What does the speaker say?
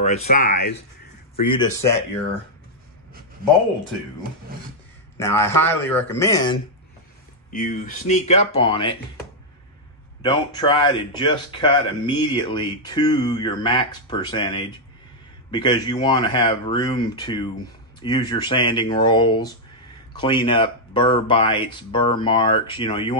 Or a size for you to set your bowl to. Now, I highly recommend you sneak up on it. Don't try to just cut immediately to your max percentage, because you want to have room to use your sanding rolls, clean up burr bites, burr marks. You know, you